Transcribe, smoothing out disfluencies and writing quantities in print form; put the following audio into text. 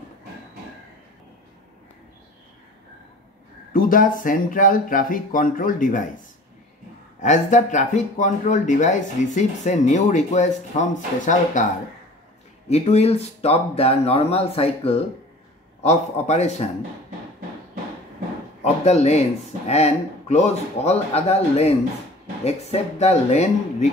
To the central traffic control device. As the traffic control device receives a new request from special car, it will stop the normal cycle of operation of the lanes and close all other lanes except the lane.